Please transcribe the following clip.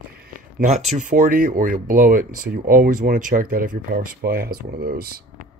Not 240 or you'll blow it. So you always want to check that if your power supply has one of those.